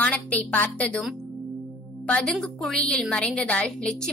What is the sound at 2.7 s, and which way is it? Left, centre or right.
Speech, left.